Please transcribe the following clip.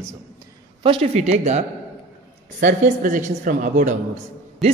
First, if you take the surface projections from above downwards, this